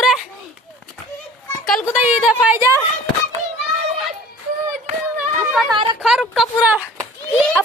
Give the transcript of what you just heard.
कल को तो ईद है फायजा। रुक्का रखा रुक्का पूरा। अब।